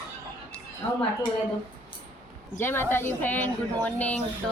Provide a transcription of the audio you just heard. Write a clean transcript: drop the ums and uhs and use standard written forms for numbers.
હું માથું ઉડાઈ દઉં. જય માતાજી friend, good morning. તો.